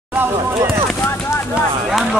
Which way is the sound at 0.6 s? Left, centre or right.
Right.